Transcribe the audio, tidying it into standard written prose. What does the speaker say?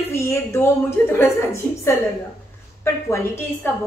ये दो मुझे थोड़ा सा अजीब सा लगा, पर क्वालिटी इसका।